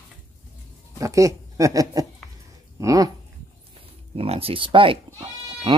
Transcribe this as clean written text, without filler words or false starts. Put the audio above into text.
Laki. Naman si Spike.